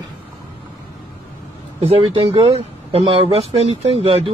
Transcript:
Is everything good? Am I arrested for anything? Did I do